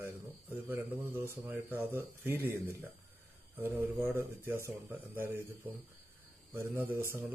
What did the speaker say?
അതിപ്പോൾ 2-3 ദിവസമായിട്ട് അത് ഫീൽ ചെയ്യുന്നില്ല. അങ്ങനെ ഒരുപാട് വ്യത്യാസമുണ്ട്. എന്തായാലും ഇതിപ്പം വരുന്ന ദിവസങ്ങളിൽ.